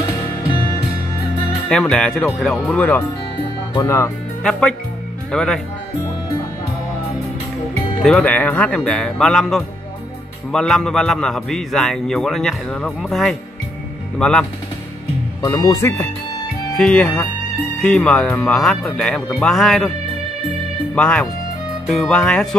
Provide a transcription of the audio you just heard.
Em để chế độ khởi động 40 rồi. Còn Effect em ở đây thì bác để hát em để 35 thôi. 35 thôi, 35 là hợp lý, dài nhiều quá nó nhại nó cũng mất hay. 35. Còn nó music này, khi mà hát để em tầm 32 thôi. 32, từ 32 hát xuống.